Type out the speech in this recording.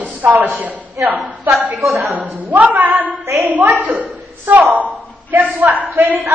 Scholarship, you know. But because I was a woman, they ain't going to. So guess what? 20,000.